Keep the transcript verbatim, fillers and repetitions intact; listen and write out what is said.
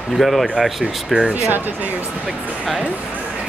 You gotta like actually experience it. So you have to say you're like surprised?